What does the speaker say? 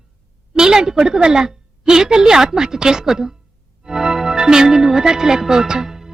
నీలాంటి కొడుకు వల్ల ఏ తల్లి ఆత్మహత్య చేసుకోదు. మేము నిన్ను ఓదార్చలేకపోవచ్చు.